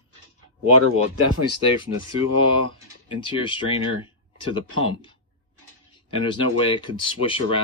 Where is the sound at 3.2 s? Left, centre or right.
Centre.